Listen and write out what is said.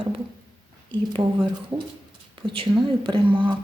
І поверху починаю примакувати.